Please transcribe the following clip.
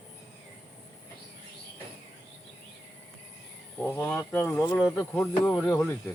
কখন একটা লগে লগে তো খোঁজ দিব বলে হোলিতে।